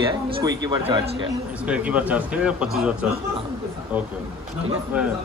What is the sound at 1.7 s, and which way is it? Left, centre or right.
A man's voice, centre.